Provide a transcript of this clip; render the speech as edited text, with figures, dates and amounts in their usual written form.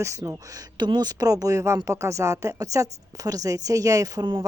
Весну. Тому спробую вам показати. Оця форзиція, я її формувала.